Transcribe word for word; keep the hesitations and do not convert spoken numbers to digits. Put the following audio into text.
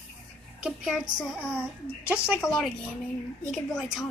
Compared to, uh, just like a lot of gaming, you can really tell.